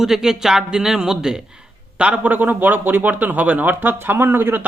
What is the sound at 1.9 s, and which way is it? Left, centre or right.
A man's voice, right.